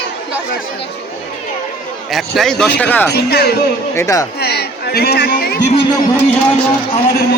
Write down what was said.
একটাই 10 টাকা এটা। বিভিন্ন গুণীজন আমাদের।